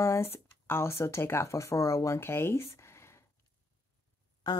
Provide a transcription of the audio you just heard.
I also take out for 401ks.